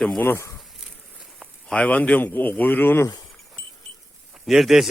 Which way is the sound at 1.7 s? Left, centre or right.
Left.